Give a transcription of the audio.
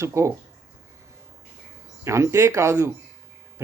అంతేకాదు.